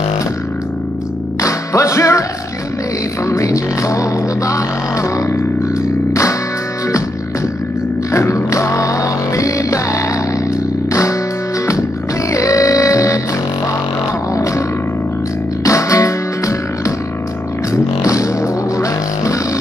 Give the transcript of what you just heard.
But you rescued me from reaching for the bottom and brought me back, being too far gone. Oh, rescue.